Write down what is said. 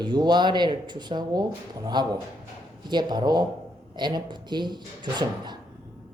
URL 주소하고 번호하고 이게 바로 NFT 주소입니다.